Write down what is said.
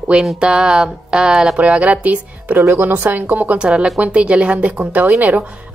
Cuenta a la prueba gratis, pero luego no saben cómo cancelar la cuenta y ya les han descontado dinero.